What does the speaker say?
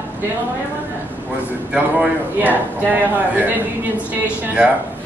De La Hoya, was it? Was it De La Hoya? Yeah, De La Hoya. We did Union Station. Yeah.